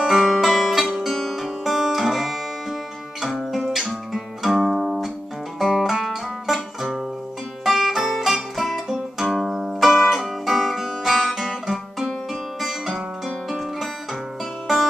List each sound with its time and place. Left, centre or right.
0.0 s music: centre